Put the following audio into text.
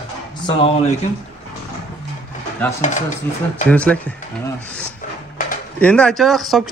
Assalomu alaykum. Yaxshimisizlar, sizlar? Sizlar. Ha. Endi aka, hisob.